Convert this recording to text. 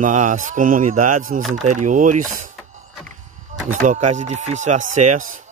Nas comunidades, nos interiores, nos locais de difícil acesso.